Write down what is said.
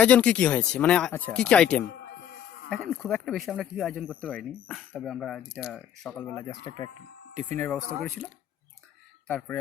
আয়োজন কি কি হয়েছে, মানে কি কি আইটেম? দেখেন, খুব একটা বেশি আমরা কিছু আয়োজন করতে পারিনি, তবে আমরা যেটা সকালবেলা জাস্ট একটা টিফিনের ব্যবস্থা করেছিলাম, তারপরে।